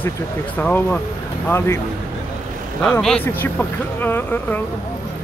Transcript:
Različitih stavova, ali Vladan Vasić ipak.